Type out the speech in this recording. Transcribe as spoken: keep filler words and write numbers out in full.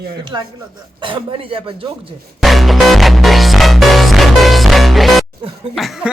કેટલા કિલો બની જાય પછી જોક છે.